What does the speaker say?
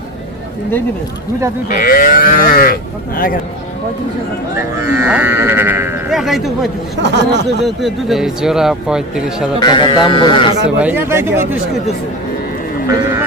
তিনটাই নেবে? দুইটা দুইটা। এটাই তো 35। এই জোড়া 35,000 টাকা দাম বলতেছে ভাই। এটাই তো 35 কইতেছে।